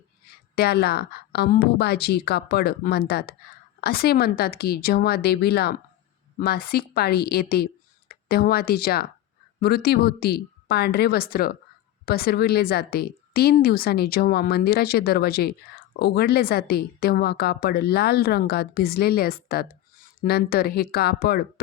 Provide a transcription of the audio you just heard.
त्याला अंबुबाची कापड म्हणतात. असे म्हणतात की जेव्हा देवीला मासिक पाळी येते तेव्हा तिच्या मूर्तीभोवती पांढरे वस्त्र पसरविले जाते. 3 दिवसांनी जेव्हा मंदिराचे दरवाजे उघडले जाते तेव्हा कापड लाल रंगात भिजलेले असतात. नंतर हे कापड.